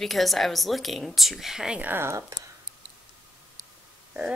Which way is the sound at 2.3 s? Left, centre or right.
Right.